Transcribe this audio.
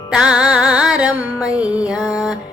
ತಾರಮ್ಮಯ್ಯ.